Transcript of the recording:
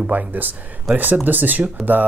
Buying this. But except this issue, the